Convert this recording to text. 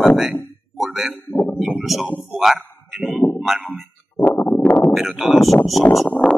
De volver, incluso jugar en un mal momento. Pero todos somos humanos.